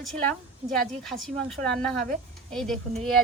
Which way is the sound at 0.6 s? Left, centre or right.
Centre.